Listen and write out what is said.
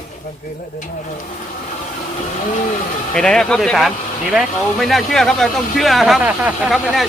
เป็นไงครับผู้โดยสารดีไหม เราไม่น่าเชื่อครับต้องเชื่อครับนะครับไม่น่า